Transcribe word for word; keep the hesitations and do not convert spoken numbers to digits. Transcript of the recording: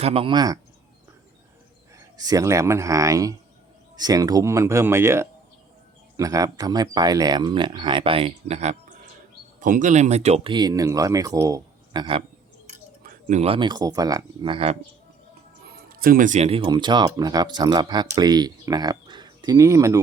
ค่ามากๆ เสียงแหลมมันหาย เสียงทุ้มมันเพิ่มมาเยอะนะครับทำให้ปลายแหลมเนี่ยหายไปนะครับ ผมก็เลยมาจบที่ ร้อย ไมโครนะครับ ร้อย ไมโครฟารัดนะครับ ซึ่งเป็นเสียงที่ผมชอบนะครับสำหรับภาค pre นะครับ ทีนี้มาดู